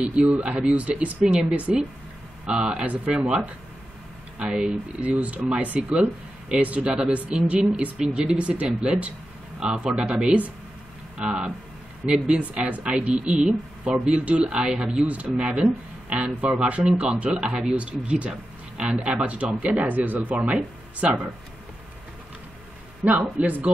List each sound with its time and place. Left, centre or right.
0.1 s speech: right
12.6 s speech: right
23.0 s speech: right